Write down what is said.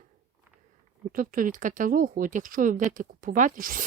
Ну, тобто від каталогу, от якщо ви будете купувати щось,